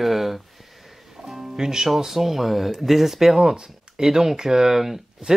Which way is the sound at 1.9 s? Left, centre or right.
Centre.